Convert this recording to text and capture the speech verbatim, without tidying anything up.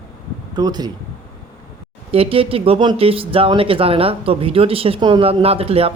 two three. এটি একটি গোপন টিপস যা অনেকে জানে না। তো ভিডিওটি শেষ পর্যন্ত না দেখলে।